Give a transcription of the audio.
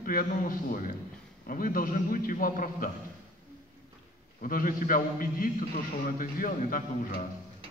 При одном условии. Вы должны будете его оправдать. Вы должны себя убедить, то, что он это сделал, не так и ужасно.